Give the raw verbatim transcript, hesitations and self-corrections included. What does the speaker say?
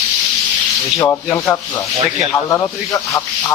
এই অরিজিনাল কাতলা, এটা কি হালদা নদীর?